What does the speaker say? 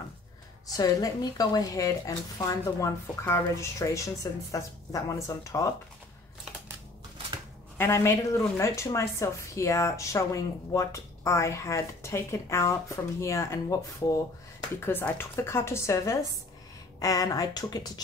So let me go ahead and find the one for car registration, since that one is on top. And I made a little note to myself here showing what I had taken out from here and what for, because I took the car to service and I took it to